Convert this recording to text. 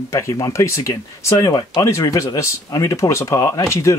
Back in one piece again. So anyway, I need to revisit this. I need to pull this apart and actually do